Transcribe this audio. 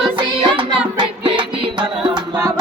అన్నం పెట్టేటి మన అమ్మ.